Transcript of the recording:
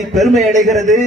பெருமை அடைகிறது.